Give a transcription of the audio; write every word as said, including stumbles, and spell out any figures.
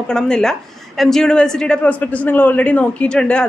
നോക്കണം എന്നില്ല. M G യൂണിവേഴ്സിറ്റിയുടെ പ്രോസ്പെക്ടസ് നിങ്ങൾ ഓൾറെഡി നോക്കിയിട്ടുണ്ട്.